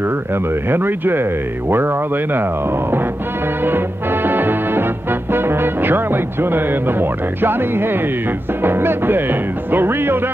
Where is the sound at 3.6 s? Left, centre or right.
Right.